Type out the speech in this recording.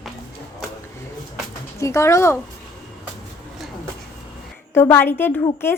কি করো গো? তো বাড়িতে ঢুকে